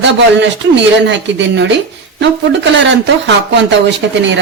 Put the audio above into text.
ಬೌಲ್ನಷ್ಟು ನೀರನ್ನು ಹಾಕಿದ್ದೇನೆ ನೋಡಿ. ನಾವು ಫುಡ್ ಕಲರ್ ಅಂತೂ ಹಾಕುವಂತ ಅವಶ್ಯಕತೆ.